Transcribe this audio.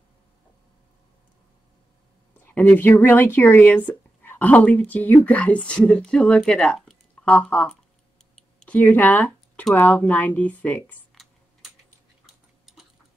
And if you're really curious, I'll leave it to you guys to look it up. Ha ha. Cute, huh? $12.96.